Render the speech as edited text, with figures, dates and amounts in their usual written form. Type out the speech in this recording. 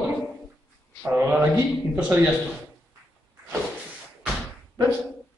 Otro, para doblar aquí, y entonces haría esto. ¿Ves?